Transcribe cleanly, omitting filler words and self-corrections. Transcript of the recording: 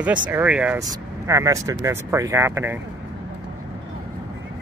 This area is, I must admit, is pretty happening.